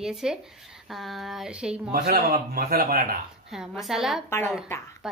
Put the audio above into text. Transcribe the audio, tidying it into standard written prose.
দিয়েছে। সেই মশলা পরোটা। হ্যাঁ, মশলা পরোটা।